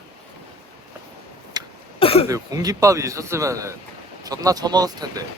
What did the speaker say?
근데 공깃밥이 있었으면은 존나 처먹었을 텐데.